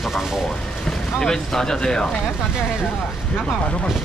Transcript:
足艰苦的。你欲三只这哦？嘿，三只彼个好啊。啊。